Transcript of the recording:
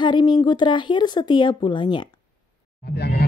Hari Minggu terakhir setiap bulannya.